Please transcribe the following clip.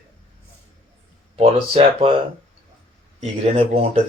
పులస చేప ఇగురైనా బాగుంటుంది.